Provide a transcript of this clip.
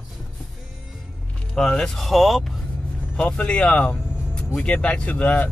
But let's hope, hopefully, we get back to that.